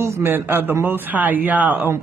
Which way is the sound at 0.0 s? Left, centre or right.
Right.